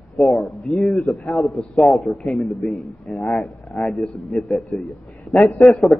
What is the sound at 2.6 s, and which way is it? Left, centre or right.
Speech, centre.